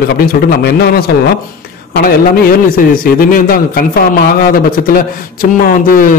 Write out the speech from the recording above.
அப்படின்னு சொல்லிட்டு நம்ம என்ன வேணால் சொல்லலாம். ஆனால் எல்லாமே ஏர்லி ஸ்டேஜஸ், எதுவுமே வந்து அங்கே கன்ஃபார்ம் ஆகாத பட்சத்தில் சும்மா வந்து.